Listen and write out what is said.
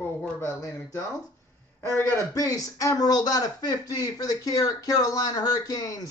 Bo Horvat, Lanny McDonald. And we got a base emerald out of 50 for the Carolina Hurricanes,